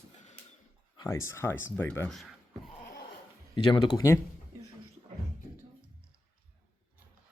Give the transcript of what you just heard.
Hajs, hajs, baby. Idziemy do kuchni? Już, już tylko.